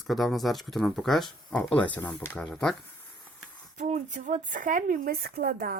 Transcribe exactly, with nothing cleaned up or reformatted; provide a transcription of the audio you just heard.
Складав, Назарчику, ти нам покажеш? О, Олеся нам покаже, так? По от схемі ми складали.